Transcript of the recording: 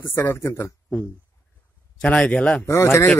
Sir ಅದಕ್ಕಿಂತ. ಚೆನ್ನಾಗಿದೆಯಲ್ಲ? ಚೆನ್ನಾಗಿದೆ.